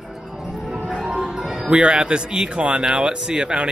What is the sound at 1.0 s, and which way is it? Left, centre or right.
Music, centre.